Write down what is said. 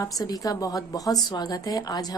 आप सभी का बहुत बहुत स्वागत है। आज।